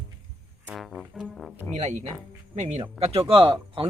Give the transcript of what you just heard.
มีอะไรอีกนะ ไม่มีหรอก กระจกก็ของ